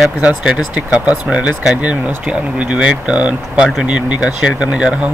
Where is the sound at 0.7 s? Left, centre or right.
Centre.